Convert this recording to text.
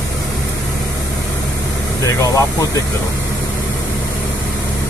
देखो अब आप खुद देखते रहो।